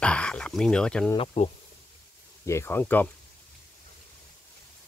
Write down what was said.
Làm miếng nữa cho nó nóc luôn. Về khỏi ăn cơm.